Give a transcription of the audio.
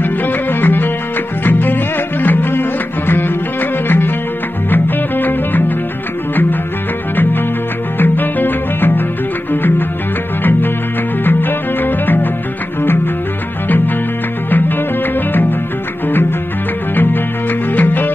(no speech)